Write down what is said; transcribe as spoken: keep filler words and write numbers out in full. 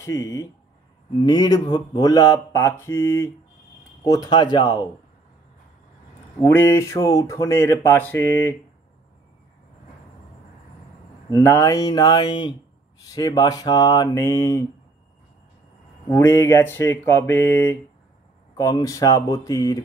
নির্ভোলা পাখি কোথা যাও, উড়ে এসো উঠোনের পাশে। নাই নাই সে বাসা নেই, উড়ে গেছে কবে কংসাবতীর।